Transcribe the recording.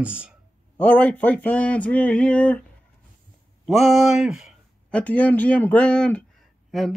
All right, fight fans, we are here live at the MGM Grand, and